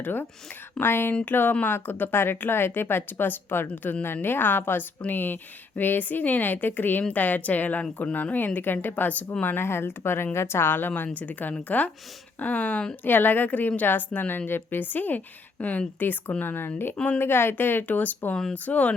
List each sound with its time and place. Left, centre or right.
0.0 s a woman's voice: left; by 13.0 s centre
13.1 s a woman's voice: left